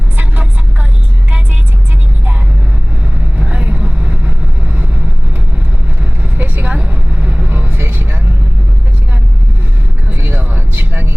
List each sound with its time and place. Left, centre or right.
0.2 s vehicle: right
3.4 s vehicle: right
6.0 s vehicle: right
7.8 s vehicle: right
10.5 s vehicle: right